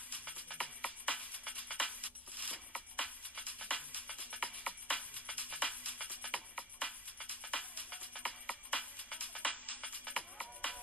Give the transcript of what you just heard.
(no speech)